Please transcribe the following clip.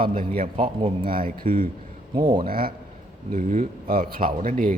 ความเลียงเพราะงมงายคือโง่นะฮะหรือเขลานั่นเอง